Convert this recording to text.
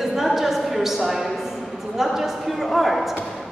It is not just pure science, it is not just pure art.